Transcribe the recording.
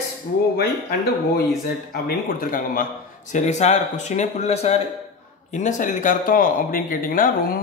OY and OZ அப்படின்னு கொடுத்துருக்காங்கம்மா. சரி sir, கொஸ்டினே புரியல சார், என்ன சார் இதுக்கு அர்த்தம் அப்படின்னு கேட்டிங்கன்னா ரொம்ப